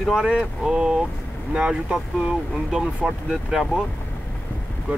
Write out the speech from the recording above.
Continuare, ne-a ajutat un domn foarte de treabă.